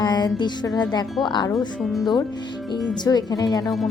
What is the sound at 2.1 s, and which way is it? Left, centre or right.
Speech, centre.